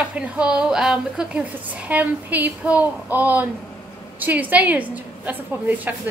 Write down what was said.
Shopping haul. We're cooking for 10 people on Tuesday. That's the problem, lose track of the